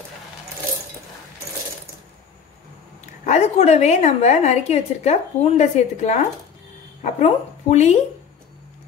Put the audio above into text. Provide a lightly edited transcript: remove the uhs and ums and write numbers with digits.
அது கூடவே நம்ம நறுக்கி வச்சிருக்க பூண்டை சேர்த்துக்கலாம். அப்புறம் புளி.